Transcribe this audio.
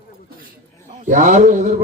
ಯಾರು ಎದುರು.